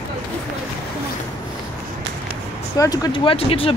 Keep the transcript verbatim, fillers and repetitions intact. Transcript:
We have to go to, we have to get to the.